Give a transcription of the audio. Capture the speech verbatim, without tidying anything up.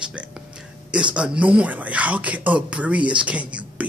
That. It's annoying. Like, how can oblivious can you be?